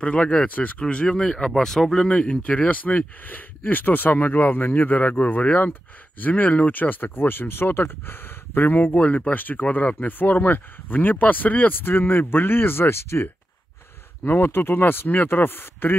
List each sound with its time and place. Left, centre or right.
0.0 s speech: centre
2.0 s speech: centre; by 16.0 s left